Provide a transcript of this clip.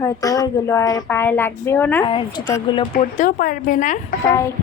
হয়তো এগুলো আর পায়ে লাগবেও না, আর জুতাগুলো পরতেও পারবে না। তাই।